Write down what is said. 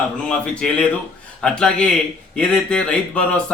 రుణమాఫీ చేయలేదు. అట్లాగే ఏదైతే రైతు భరోసా.